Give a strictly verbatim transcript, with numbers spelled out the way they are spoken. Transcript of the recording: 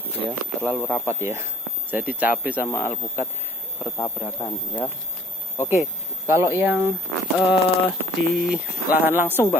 Ya, terlalu rapat ya. Jadi cabai sama alpukat bertabrakan ya. Oke, kalau yang eh, di lahan langsung, Bang.